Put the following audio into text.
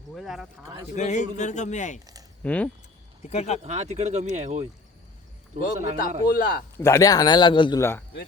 तिकडे हे इकडे कमी आहे. हम्म? तिकड. हा, तिकडे कमी आहे होय. थोडंसं लागणार आहे. झाडे आणायला लागल तुला.